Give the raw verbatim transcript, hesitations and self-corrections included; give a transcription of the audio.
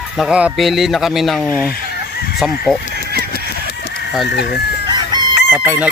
Nakapili na kami ng sampo. Bali, pa-final.